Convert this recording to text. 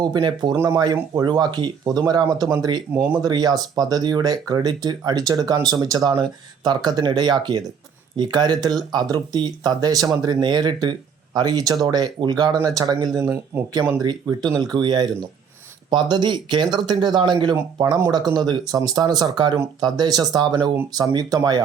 വകുപ്പിനെ പൂർണ്ണമായും ഒഴിവാക്കി പൊതുമരാമത്ത് മന്ത്രി മുഹമ്മദ് റിയാസ് പദ്ധതിയുടെ ക്രെഡിറ്റ് അടിച്ചെടുക്കാൻ ശ്രമിച്ചതാണ് തർക്കത്തിനിടയാക്കിയത്. ഇക്കാര്യത്തിൽ അതൃപ്തി തദ്ദേശ മന്ത്രി നേരിട്ട് അറിയിച്ചതോടെ ഉദ്ഘാടന ചടങ്ങിൽ നിന്ന് മുഖ്യമന്ത്രി വിട്ടുനിൽക്കുകയായിരുന്നു. പദ്ധതി കേന്ദ്രത്തിന്റെതാണെങ്കിലും പണം മുടക്കുന്നത് സംസ്ഥാന സർക്കാരും തദ്ദേശ സ്ഥാപനവും സംയുക്തമായാണ്.